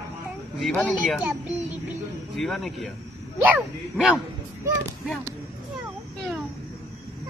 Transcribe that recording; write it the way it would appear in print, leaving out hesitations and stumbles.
जीवा ने किया। बिल्ली बिल्ली। जीवा ने किया। म्याऊं। म्याऊं। म्याऊं। म्याऊं।